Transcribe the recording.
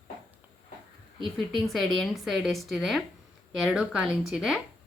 ಈ fitting side, end side ಎಷ್ಟಿದೆ? 2.25 ಇಂಚಿದೆ.